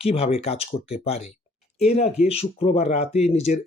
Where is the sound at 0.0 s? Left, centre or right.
Left.